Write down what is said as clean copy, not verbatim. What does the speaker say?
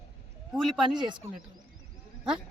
కూలి పని చేసుకునేటోళ్ళు.